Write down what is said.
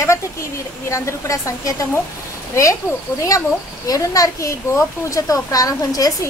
దేవతకి వీరందరూ కూడా సంకేతము. రేపు ఉదయము 7:30కి గోపూజతో ప్రారంభం చేసి.